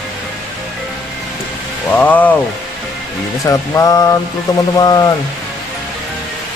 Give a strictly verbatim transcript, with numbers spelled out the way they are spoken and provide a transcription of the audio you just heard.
Wow, ini sangat mantul teman-teman.